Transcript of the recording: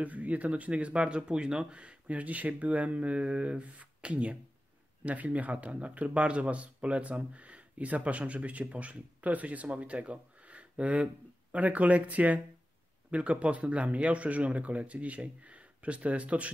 Ten odcinek jest bardzo późno, ponieważ dzisiaj byłem w kinie na filmie Chata, na który bardzo Was polecam i zapraszam, żebyście poszli. To jest coś niesamowitego. Rekolekcje wielkopostne dla mnie. Ja już przeżyłem rekolekcje dzisiaj. Przez te 130.